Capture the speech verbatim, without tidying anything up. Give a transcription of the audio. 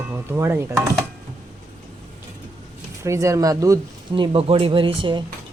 ધુમાડા નીકળે. ફ્રીઝરમાં દૂધની બગોડી ભરી છે.